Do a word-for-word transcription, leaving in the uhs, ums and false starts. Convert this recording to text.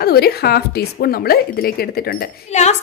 അത് ഒരു half teaspoon നമ്മൾ ഇതിലേക്ക് എടുത്തിട്ടുണ്ട്. ലാസ്റ്റ്.